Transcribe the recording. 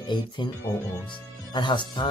1800s and has